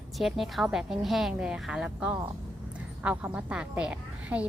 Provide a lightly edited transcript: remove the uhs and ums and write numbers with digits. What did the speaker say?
เช็ดให้เขาแบบแห้งๆเลยค่ะ แล้วก็ เอาเขามาตากแดดให้